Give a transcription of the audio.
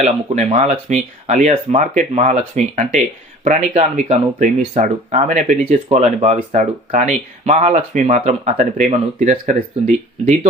అమ్ముకునే Mahalakshmi alias market Mahalakshmi అంటే ప్రణికాన్వికను ప్రేమిస్తాడు. ఆమెనే పెళ్లి చేసుకోవాలని భావిస్తాడు. కానీ మహాలక్ష్మి మాత్రం అతని ప్రేమను తిరస్కరిస్తుంది. దీంతో